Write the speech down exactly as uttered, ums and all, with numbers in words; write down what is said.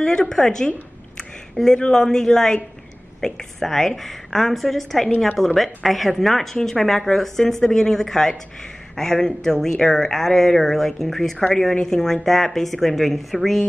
A little pudgy, a little on the like thick side. Um, so just tightening up a little bit. I have not changed my macros since the beginning of the cut. I haven't deleted or added or like increased cardio or anything like that. Basically, I'm doing three.